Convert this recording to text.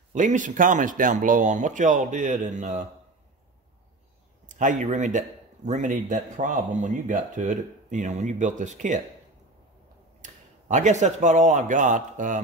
Leave me some comments down below on what y'all did and how you remedied that problem when you got to it, you know, when you built this kit. I guess that's about all I've got.